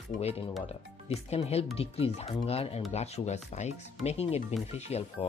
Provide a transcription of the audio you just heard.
weight in water. This can help decrease hunger and blood sugar spikes, making it beneficial for